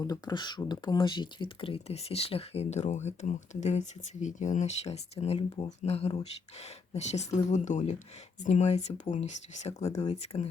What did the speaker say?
Прошу, допоможіть відкрити всі шляхи і дороги тому, хто дивиться це відео, на щастя, на любов, на гроші, на щасливу долю. Знімається повністю вся кладовицька.